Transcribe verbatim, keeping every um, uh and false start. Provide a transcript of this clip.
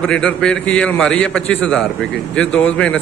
Breeder pair की ये अलमारी है पच्चीस हज़ार रुपये की। जिस दोस्त भाई ने।